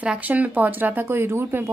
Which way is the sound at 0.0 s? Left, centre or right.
Centre.